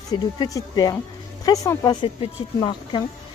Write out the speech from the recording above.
C'est de petites perles. Très sympa cette petite marque, hein.